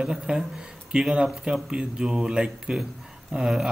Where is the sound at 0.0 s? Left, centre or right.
Centre.